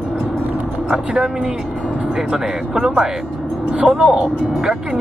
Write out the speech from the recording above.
あ、ちなみに、この前、その崖。